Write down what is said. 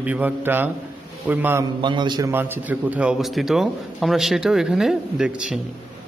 বিভাগটা ওই বাংলাদেশের মানচিত্রে কোথায় অবস্থিত আমরা সেটাও এখানে দেখছি।